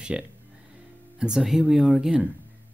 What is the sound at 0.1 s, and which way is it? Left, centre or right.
Speech, centre.